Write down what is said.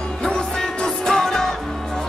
Nous c'est tout ce qu'on a.